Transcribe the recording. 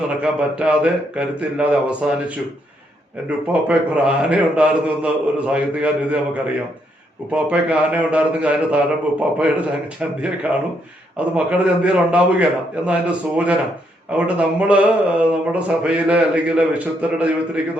നടക്കാൻ പറ്റാതെ കരുത്തില്ലാതെ അവസാനിച്ചു. എന്റെ ഉപ്പാപ്പയ്ക്ക് ഒരു ആനയുണ്ടായിരുന്നു എന്ന് ഒരു സാഹിത്യകാരൻ എഴുതി നമുക്കറിയാം. ഉപ്പാപ്പയ്ക്ക് ആന ഉണ്ടായിരുന്നെങ്കിൽ അതിന്റെ താഴെ ഉപ്പാപ്പയുടെ ചന്തിയെ കാണും, അത് മക്കളുടെ ചന്തിയിൽ ഉണ്ടാവുകയില്ല എന്നതിന്റെ സൂചന. അതുകൊണ്ട് നമ്മൾ നമ്മുടെ സഭയിലെ അല്ലെങ്കിൽ വിശുദ്ധരുടെ ജീവിതത്തിലേക്ക്.